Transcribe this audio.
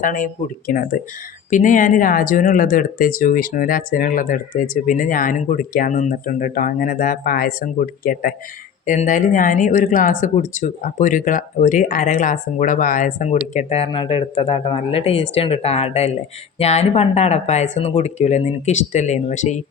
ഈ കുടിക്കണത്. പിന്നെ ഞാൻ രാജുവിനുള്ളത് എടുത്ത് വെച്ചു, വിഷ്ണുവിന്റെ അച്ഛനുള്ളത് എടുത്ത് വെച്ചു. പിന്നെ ഞാനും കുടിക്കാൻ നിന്നിട്ടുണ്ട് കേട്ടോ. അങ്ങനെ ഇതാ പായസം കുടിക്കട്ടെ. എന്തായാലും ഞാൻ ഒരു ഗ്ലാസ് കുടിച്ചു. അപ്പോൾ ഒരു അര ഗ്ലാസും കൂടെ പായസം കുടിക്കട്ടെ പറഞ്ഞിട്ട് എടുത്തതാട്ടോ. നല്ല ടേസ്റ്റ് ഉണ്ട് കേട്ടോ. അടയല്ലേ. ഞാൻ പണ്ട് അടപ്പായസം ഒന്നും കുടിക്കൂല, എനിക്കിഷ്ടമല്ലേന്നു. പക്ഷേ.